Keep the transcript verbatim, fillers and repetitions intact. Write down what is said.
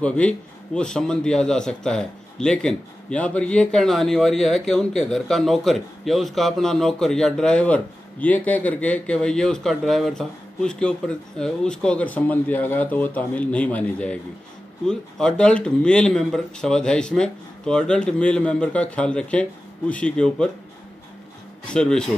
को भी वो सम्मन दिया जा सकता है। लेकिन यहाँ पर यह कहना अनिवार्य है कि उनके घर का नौकर या उसका अपना नौकर या ड्राइवर ये कह करके कि भाई ये उसका ड्राइवर था, उसके ऊपर उसको अगर सम्मन दिया गया तो वो तामील नहीं मानी जाएगी। Adult male member शब्द है इसमें, तो adult male member का ख्याल रखें, उसी के ऊपर सर्विस हो।